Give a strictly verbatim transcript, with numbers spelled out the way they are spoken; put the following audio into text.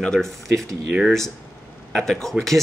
Another fifty years at the quickest.